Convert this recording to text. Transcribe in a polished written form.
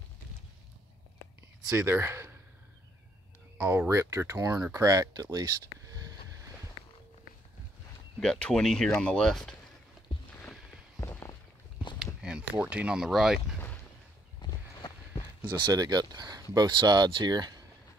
You can see they're all ripped or torn or cracked at least. We've got 20 here on the left and 14 on the right. As I said, it got both sides here.